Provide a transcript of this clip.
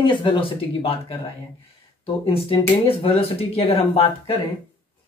Velocity की बात कर रहे हैं। तो इंस्टेंटेनियस वेलोसिटी की अगर हम बात करें